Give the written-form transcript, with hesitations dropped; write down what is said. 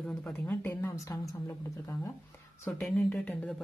வந்து பார்த்தீங்கன்னா 10 ஆம்ஸ்ட்ராங் சம்மில் கொடுத்துருக்காங்க. So 10 into 10 to the